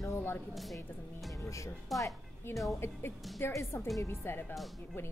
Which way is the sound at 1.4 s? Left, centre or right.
Left.